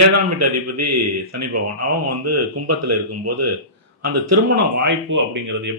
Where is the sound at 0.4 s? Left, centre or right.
Right.